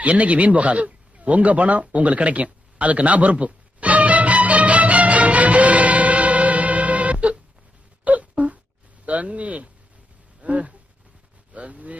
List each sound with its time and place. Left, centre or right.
0.0 s a sound: right
8.0 s wail: right
9.0 s speech: right